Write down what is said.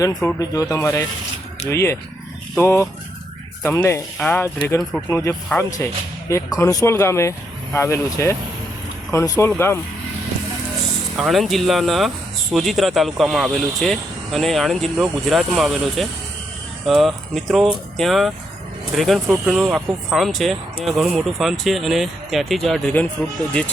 Dragon fruit જો તમારે જોઈએ તો તમને આ ડ્રેગન ફ્રૂટનું જે ફાર્મ છે એ ખણસોલ ગામે આવેલું છે. ખણસોલ ગામ આણંદ જિલ્લાના સોજિત્રા તાલુકામાં આવેલું છે અને આણંદ જિલ્લો ગુજરાતમાં આવેલો છે. મિત્રો, ત્યાં ડ્રેગન ફ્રૂટનું આખું ફાર્મ છે, ત્યાં ઘણું મોટું ફાર્મ છે અને ત્યાંથી જ આ ડ્રેગન ફ્રૂટ જે.